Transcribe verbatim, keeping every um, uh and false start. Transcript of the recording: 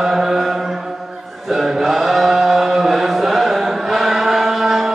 સદા વસંતમ.